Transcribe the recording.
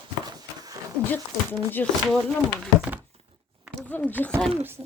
Cık kızım cık, zorlama bizi. Kızım cıkar mısın?